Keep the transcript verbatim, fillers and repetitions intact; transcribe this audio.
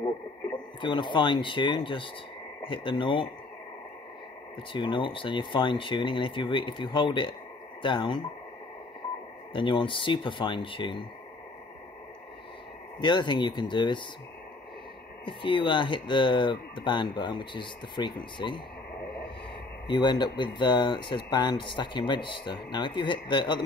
If you want to fine tune, just hit the naught, the two noughts, then you're fine tuning. And if you re if you hold it down, then you're on super fine tune. The other thing you can do is, if you uh, hit the, the band button, which is the frequency, you end up with, uh, it says band stacking register. Now if you hit the, at the